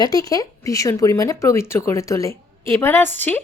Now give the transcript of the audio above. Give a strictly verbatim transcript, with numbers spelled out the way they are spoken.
জায়গাটিকে ভীষণ পরিমাণে পবিত্র করে তোলে। এবার আসছি।